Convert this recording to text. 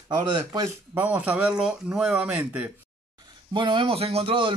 Ahora después vamos a verlo nuevamente. Bueno, hemos encontrado el